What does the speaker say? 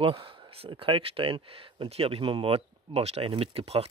Kalkstein. Und hier habe ich mir mal ein paar Steine mitgebracht.